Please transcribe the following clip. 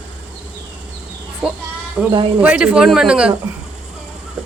பாய். போயிட்டு ஃபோன் பண்ணுங்க.